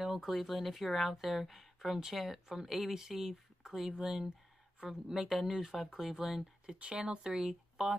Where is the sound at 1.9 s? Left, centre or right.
Centre.